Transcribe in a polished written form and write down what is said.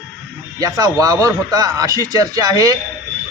याचा वावर होता अशी चर्चा आहे.